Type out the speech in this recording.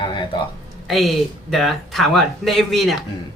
ไงต่อ ไอเดี๋ยวนะถามก่อนใน MV เนี่ย อืม